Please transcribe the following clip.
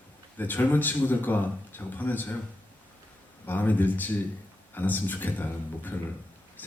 네, 젊은 친구들과 작업하면서요. 마음이 늙지 않았으면 좋겠다는 목표를.